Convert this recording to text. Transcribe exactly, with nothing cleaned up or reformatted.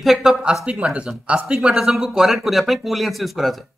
Effect of astigmatism. Astigmatism କୁ correct କରିବା ପାଇଁ କୋଉ ଲେନ୍ସ ୟୁଜ କରାଯାଏ?